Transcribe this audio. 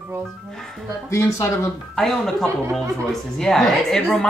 Rolls Royce leather. The inside of a... I own a couple Rolls Royces, yeah. It reminds